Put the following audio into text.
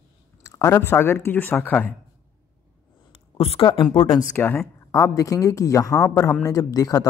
अरब सागर की जो शाखा है उसका इम्पोर्टेंस क्या है, आप देखेंगे कि यहाँ पर हमने जब देखा था।